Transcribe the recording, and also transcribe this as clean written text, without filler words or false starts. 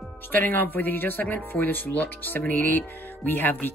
Starting off with the detail segment for this Luch 788, we have the